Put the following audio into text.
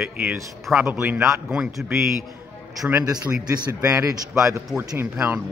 Is probably not going to be tremendously disadvantaged by the 14-pound